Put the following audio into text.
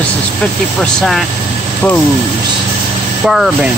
This is 50% booze. Bourbon.